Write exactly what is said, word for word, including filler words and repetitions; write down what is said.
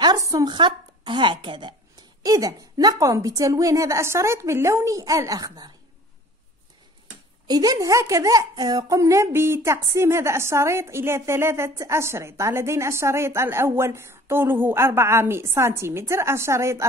أرسم خط هكذا. إذا نقوم بتلوين هذا الشريط باللون الأخضر. إذا هكذا قمنا بتقسيم هذا الشريط إلى ثلاثة أشرطة. لدينا الشريط الأول طوله أربعة سنتيمتر، الشريط.